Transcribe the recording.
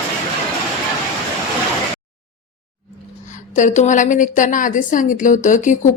तर तुम्हाला मी निघताना आधीच सांगितलं होतं की खूप.